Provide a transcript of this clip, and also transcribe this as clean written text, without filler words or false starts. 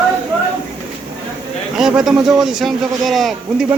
અહીંયા ભાઈ તમે જોવો છો સ્વયંસેવકો દ્વારા ગુંદી.